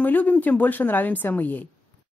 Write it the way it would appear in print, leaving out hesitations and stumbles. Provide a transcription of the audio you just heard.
Мы любим, тем больше нравимся мы ей.